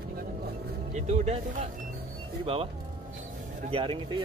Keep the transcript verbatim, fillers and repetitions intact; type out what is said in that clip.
Itu udah tuh, Pak. Di bawah. Di jaring itu ya.